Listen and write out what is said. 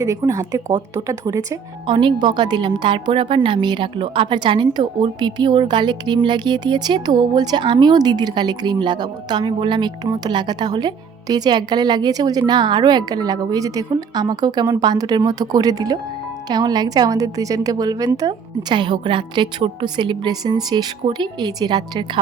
দেখুন হাতে কতটা ধরেছে। অনেক বকা দিলাম, তারপর আবার নামিয়ে রাখলো। আবার জানেন তো ওর পিপি ওর গালে ক্রিম লাগিয়ে দিয়েছে, তো ও বলছে আমিও দিদির গালে ক্রিম লাগাবো। তো আমি বললাম একটু মতো লাগা তাহলে। তো এই যে এক গালে লাগিয়েছে, বলছে না আরও এক গালে লাগাবো। এই যে দেখুন আমাকেও কেমন বান্দরের মতো করে দিল। কেমন লাগছে আমাদের দুজনকে বলবেন তো? যাই হোক, রাত্রে ছোট্ট সেলিব্রেশন শেষ করে এই যে রাত্রের খাবার।